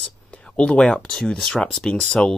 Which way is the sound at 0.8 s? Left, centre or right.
Centre.